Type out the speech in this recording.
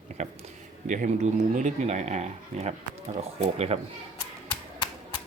นะครับ เดี๋ยวให้มันดูมุมลึกๆนิดหน่อยนี่ครับแล้วก็โขกเลยครับ